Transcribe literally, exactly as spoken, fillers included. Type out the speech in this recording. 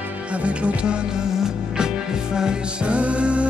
Avec l'automne, les feuilles se